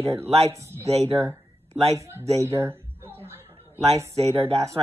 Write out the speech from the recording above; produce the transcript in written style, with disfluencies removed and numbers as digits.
Lysander, Lysander, Lysander, that's right.